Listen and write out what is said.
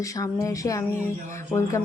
সামনে এসে আমি welcome.